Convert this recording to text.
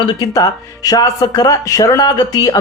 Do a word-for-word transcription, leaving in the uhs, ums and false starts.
ಅನ್ನೋದಕ್ಕಿಂತ ಶಾಸಕರ ಶರಣಾಗತಿ.